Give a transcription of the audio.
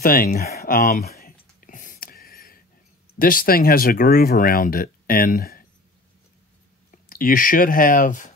Thing. This thing has a groove around it, and you should have